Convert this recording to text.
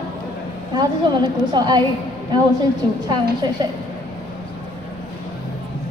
然后这是我们的鼓手爱玉，然后我是主唱睡睡。